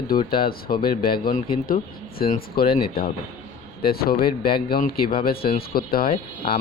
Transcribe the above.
দুটা ছবির ব্যাকগ্রাউন্ড কিন্তু চেঞ্জ করে নিতে হবে। তো ছবির ব্যাকগ্রাউন্ড কিভাবে চেঞ্জ করতে হয়।